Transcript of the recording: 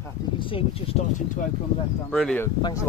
You can see it's just starting to open on the left hand. Brilliant. Thanks a lot.